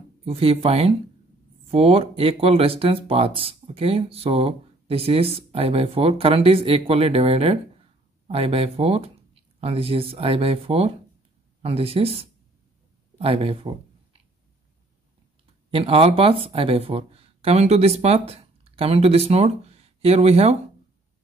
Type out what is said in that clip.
If we find 4 equal resistance paths, okay, so this is I by 4, current is equally divided, I by 4, and this is I by 4, and this is I by 4. In all paths I by 4. Coming to this path, coming to this node, here we have